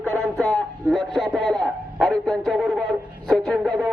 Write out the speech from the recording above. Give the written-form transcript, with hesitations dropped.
करांचा लक्षा पळाला आणि त्यांच्याबरोबर सचिन जाधव.